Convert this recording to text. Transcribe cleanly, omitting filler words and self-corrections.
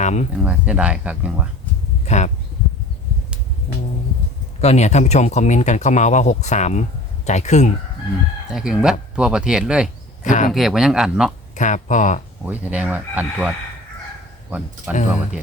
ยังว่าเสียดายคักยังว่า ครับ ก็เนี่ยท่านผู้ชมคอมเมนต์กันเข้ามาว่า 63 จ่ายครึ่ง จ่ายครึ่งเบิดทั่วประเทศเลย ครับ อยู่กรุงเทพก็ยังอั้นเนาะ ครับพ่อ โอ้ย แสดงว่าอั้นทั่วประเทศ